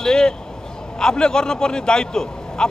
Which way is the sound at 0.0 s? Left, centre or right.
Centre.